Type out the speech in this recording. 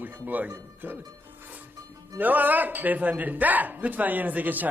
Muşmula gibi. Ne var lan? Beyefendi Ne? lütfen yerinize geçer.